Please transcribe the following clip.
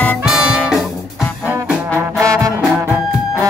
(no speech)